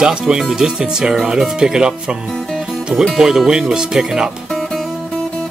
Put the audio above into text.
Dust way in the distance there. I don't have to pick it up from the wind. Boy, the wind was picking up.